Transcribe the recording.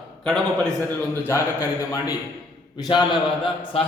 ಕಡಬ ಪರಿಸರದಲ್ಲಿ ಒಂದು ಜಾಗ ಖರೀದಿ ಮಾಡಿ ವಿಶಾಲವಾದ.